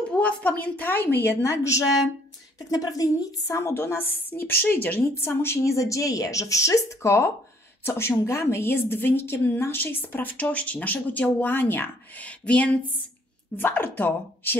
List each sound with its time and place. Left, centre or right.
0.2 s a woman's voice: left
1.4 s speech: left
2.7 s a woman's voice: left
5.6 s a woman's voice: left
12.4 s speech: centre
13.6 s a woman's voice: left